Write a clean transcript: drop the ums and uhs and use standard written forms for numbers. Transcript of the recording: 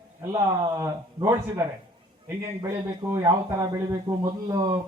ಎಲ್ಲ ನೋಡಿಸಿದ್ದಾರೆ, ಹೆಂಗೆ ಹೆಂಗೆ ಬೆಳಿಬೇಕು, ಯಾವ ತರ ಬೆಳಿಬೇಕು. ಮೊದಲು.